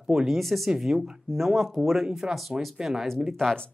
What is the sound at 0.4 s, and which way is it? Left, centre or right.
Speech, centre.